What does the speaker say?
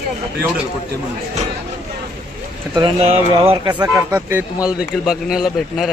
एवढ्याला पडते म्हणून. मित्रांनो, व्यवहार कसा करतात ते तुम्हाला देखील बघण्याला भेटणार.